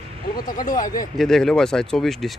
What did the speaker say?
ये देख लो भाई साइज 24 डिस्क।